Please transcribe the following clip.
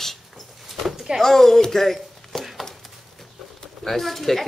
Okay. Oh, okay. Nice kick.